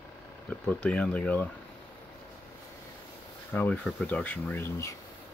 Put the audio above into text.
They put the end together. Probably for production reasons.